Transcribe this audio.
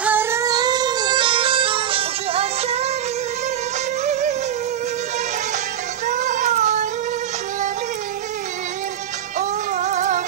وبأسامي.